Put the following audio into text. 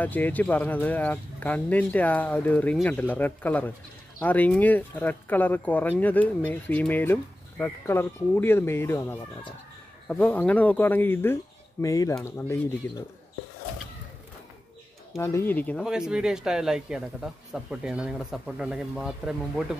ചേച്ചി പറഞ്ഞത് ആ കണ്ണിന്റെ ആ ഒരു റിങ് ഉണ്ടല്ലോ, റെഡ് കളറ്, ആ ring red colour കുറഞ്ഞത് ഫീമെയിലും റെഡ് കളർ കൂടിയത് മെയിലുമാണെന്നാണ് പറഞ്ഞത് കേട്ടോ. അപ്പോൾ അങ്ങനെ നോക്കുവാണെങ്കിൽ ഇത് മെയിലാണ് നല്ല ഈ ഇരിക്കുന്നത്, നല്ല ഈ ഇരിക്കുന്നത്. അപ്പോൾ വീഡിയോ ഇഷ്ടമായ ലൈക്ക് ചെയ്യണം കേട്ടോ, സപ്പോർട്ട് ചെയ്യണം. നിങ്ങളുടെ സപ്പോർട്ട് ഉണ്ടെങ്കിൽ മാത്രമേ മുമ്പോട്ട്.